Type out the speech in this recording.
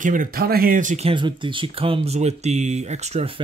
Came in a ton of hands. She comes with the extra.